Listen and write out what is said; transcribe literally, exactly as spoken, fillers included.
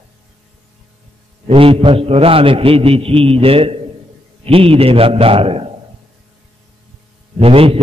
È il pastorale che decide chi deve andare. Deve essere.